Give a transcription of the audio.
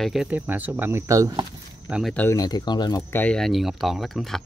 Cây kế tiếp mã số 34. 34 này thì con lên một cây nhị ngọc toàn lá cẩm thạch.